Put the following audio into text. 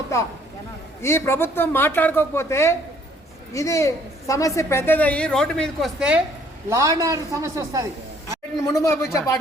ఈ ప్రభుత్వం మాట్లాడుకోకపోతే ఇది సమస్య పెద్దదయ్యి రోడ్డు మీదకి వస్తే law and order సమస్య వస్తుంది. మునుమోపించే.